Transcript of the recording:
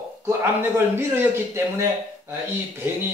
그 압력을 밀어였기 때문에 이 변이.